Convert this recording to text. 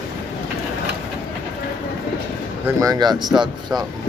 I think mine got stuck something.